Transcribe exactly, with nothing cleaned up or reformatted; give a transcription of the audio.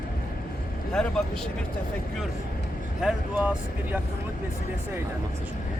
Her bakışı bir tefekkür, her duası bir yakınlık vesilesi eyle.